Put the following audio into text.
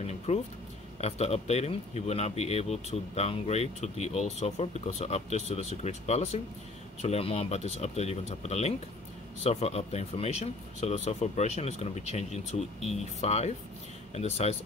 Improved. After updating, you will not be able to downgrade to the old software because of updates to the security policy. To learn more about this update, you can tap on the link. Software update information. So the software version is going to be changing to E5, and the size